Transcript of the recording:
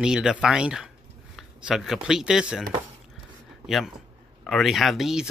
Needed to find. So I can complete this, and yep, already have these.